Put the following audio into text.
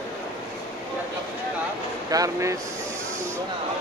Carnes.